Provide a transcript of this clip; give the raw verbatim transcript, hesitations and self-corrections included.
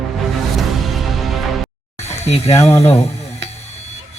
ఈ గ్రామంలో.